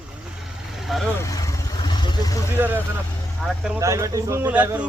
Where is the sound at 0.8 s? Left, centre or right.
Centre.